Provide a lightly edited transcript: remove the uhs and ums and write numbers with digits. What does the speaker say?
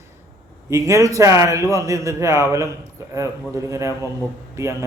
ഇങ്ങനെ ഒരു ചാനലിൽ വന്നിരുന്നിട്ട് രാവിലെ മുതലിങ്ങനെ മമ്മൂട്ടി അങ്ങനെ.